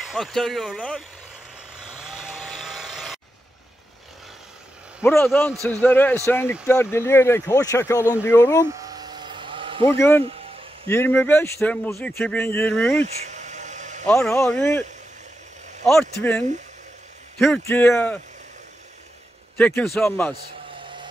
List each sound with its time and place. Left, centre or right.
0.0 s speech: centre
1.9 s chainsaw: centre
5.0 s speech: centre
8.8 s a sound: centre
9.8 s speech: centre
13.0 s a sound: right
14.0 s speech: centre
19.5 s speech: centre